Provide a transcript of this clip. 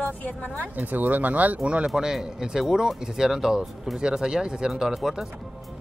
Sí es manual. El seguro es manual. Uno le pone el seguro y se cierran todos. Tú le cierras allá y se cierran todas las puertas.